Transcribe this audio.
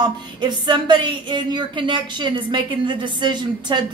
If somebody in your connection is making the decision to